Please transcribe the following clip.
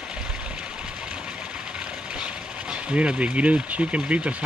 Mira, the grilled chicken pizza.